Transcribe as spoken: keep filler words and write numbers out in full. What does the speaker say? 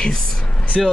So.